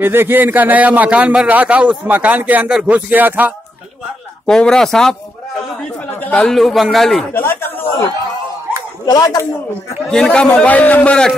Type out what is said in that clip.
ये देखिए, इनका नया मकान बन रहा था, उस मकान के अंदर घुस गया था कोबरा सांप कल्लू बंगाली, जिनका मोबाइल नंबर।